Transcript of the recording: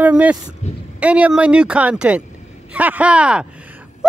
Never miss any of my new content. Ha ha!